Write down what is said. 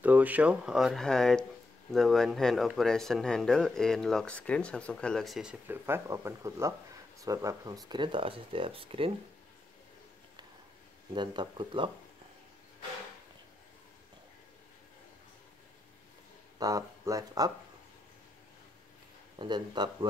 To show or hide the one hand operation handle in lock screen Samsung Galaxy Z Flip 5, open Good Lock, swipe up home screen to access the app screen, then tap Good Lock, tap left up, and then tap.